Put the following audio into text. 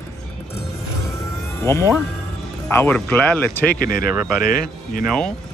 One more? I would have gladly taken it, everybody, you know?